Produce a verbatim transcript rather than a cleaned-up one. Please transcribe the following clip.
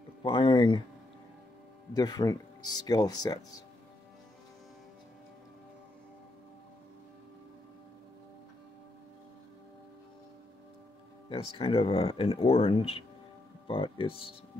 Acquiring different skill sets. That's kind of a, an orange, but it's